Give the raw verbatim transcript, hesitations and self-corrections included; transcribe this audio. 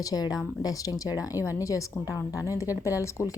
చేయడం, డస్టింగ్ చేయడం ఇవన్నీ చేసుకుంటూ ఉంటాను. ఎందుకంటే పిల్లలు స్కూల్కి.